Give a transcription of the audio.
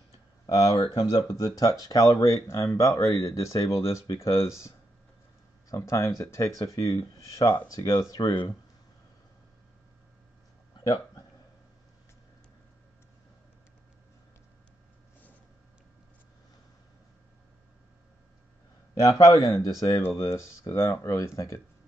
Where it comes up with the touch calibrate. I'm about ready to disable this because sometimes it takes a few shots to go through. Yep. Yeah, I'm probably going to disable this because I don't really think it